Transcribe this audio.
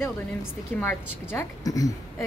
O da önümüzdeki Mart çıkacak.